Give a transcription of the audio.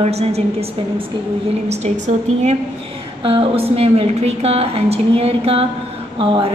Words हैं जिनके spellings के यूजुअली मिस्टेक्स होती हैं। उसमें मिलिट्री का, इंजीनियर का और।